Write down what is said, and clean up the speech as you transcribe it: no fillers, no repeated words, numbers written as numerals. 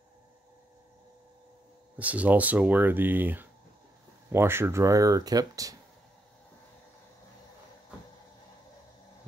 This is also where the washer dryer are kept.